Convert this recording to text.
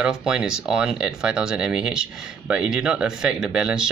Cutoff point is on at 5000 mAh, but it did not affect the balance.